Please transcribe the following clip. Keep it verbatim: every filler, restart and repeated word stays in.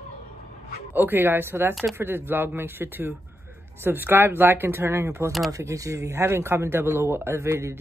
Okay guys, so that's it for this vlog. Make sure to subscribe, like, and turn on your post notifications if you haven't. Comment down below what other video.